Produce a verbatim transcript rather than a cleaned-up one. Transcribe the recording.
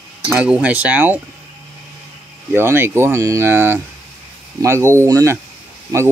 Magu hai mươi sáu. Vỏ này của thằng uh, Magu nữa nè. Magu.